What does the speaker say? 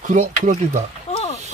黒というか。うん。